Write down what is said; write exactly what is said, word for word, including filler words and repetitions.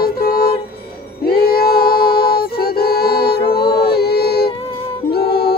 Viață dărui.